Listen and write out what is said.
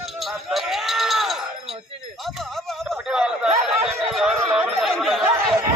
Committee వాళ్ళు సహకరించండి, ఎవరు లోపలికి వెళ్ళకూడదు.